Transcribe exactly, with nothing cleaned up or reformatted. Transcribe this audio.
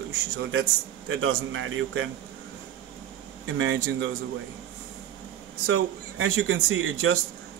So that's that doesn't matter, you can imagine those away. So as you can see, it just